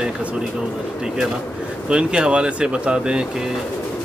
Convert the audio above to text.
हैं कसूरी का उधर, ठीक है ना। तो इनके हवाले से बता दें कि।